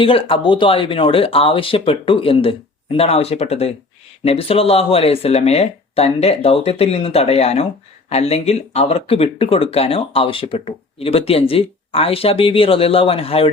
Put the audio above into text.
അബൂ ത്വാലിബിനോട് ആവശ്യപ്പെട്ടു എന്ത്? എന്താണ് ആവശ്യപ്പെട്ടത്? നബി സല്ലല്ലാഹു അലൈഹി വസല്ലമയെ തന്റെ ദൗത്യത്തിൽ നിന്ന് തടയാനോ അല്ലെങ്കിൽ അവർക്ക് വിട്ടുകൊടുക്കാനോ ആവശ്യപ്പെട്ടു. 25. ആയിഷ ബീവി റളിയല്ലാഹു അൻഹായുടെ